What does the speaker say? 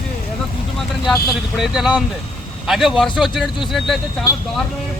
ఏదో తూతు మంత్రం చేస్తున్నారు. ఇది ఇప్పుడైతే ఎలా ఉంది, అదే వర్షం వచ్చినట్టు చూసినట్లయితే చాలా దారుణమైన.